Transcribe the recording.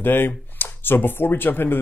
Day. So before we jump into